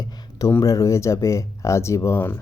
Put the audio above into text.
তোমরা রয়ে যাবে আজীবন।